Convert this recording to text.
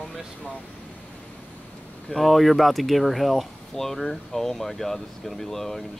Miss small. Okay. Oh, you're about to give her hell. Floater. Oh my god, this is gonna be low. I can just